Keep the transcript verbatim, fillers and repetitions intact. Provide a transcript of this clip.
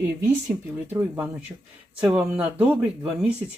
вісім півлітрових баночок. Це вам на добрих два місяці.